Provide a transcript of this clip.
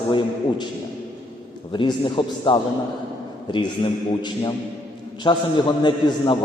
Своїм учням в різних обставинах, різним учням. Часом його не пізнавали.